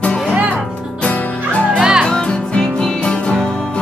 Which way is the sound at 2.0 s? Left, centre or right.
Left.